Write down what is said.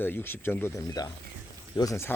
60 정도 됩니다. 이것은